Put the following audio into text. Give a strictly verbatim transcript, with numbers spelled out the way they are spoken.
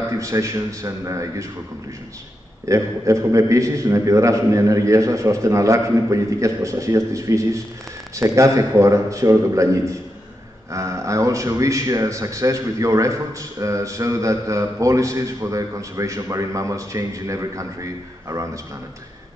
Sessions and uh, useful conclusions. Εύχομαι επίσης να επιδράσουν οι ενέργειές σας ώστε να αλλάξουν οι πολιτικές προστασίας της φύσης σε κάθε χώρα, σε όλο τον πλανήτη. Uh, I also wish uh, success with your efforts uh, so that uh, policies for the conservation of marine mammals change in every country around this planet.